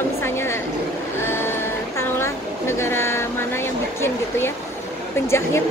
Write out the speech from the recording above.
Misalnya taruhlah negara mana yang bikin gitu ya, penjahit.